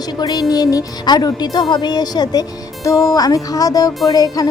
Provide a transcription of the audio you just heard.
করেই নিয়ে নিই, আর রুটি তো হবেই এর সাথে। তো আমি খাওয়া দাওয়া করে এখানে।